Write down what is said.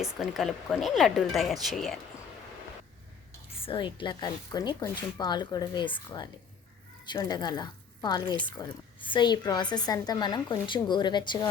వేసుకొని కలుపుకొని లడ్డూలు తయారు చేయాలి. సో ఇట్లా కలుపుకొని కొంచెం పాలు కూడా వేసుకోవాలి. చూడగల పాలు వేసుకోవాలి. సో ఈ ప్రాసెస్ అంతా మనం కొంచెం గోరువెచ్చగా.